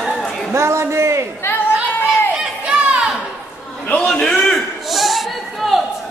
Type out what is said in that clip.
Melanie! Melanie! Francisco! Melanie! Francisco!